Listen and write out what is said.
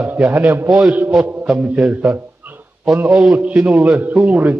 Ja hänen pois ottamisensa on ollut sinulle suuri.